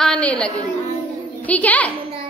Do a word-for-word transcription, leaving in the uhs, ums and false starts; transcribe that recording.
आने लगे। ठीक है।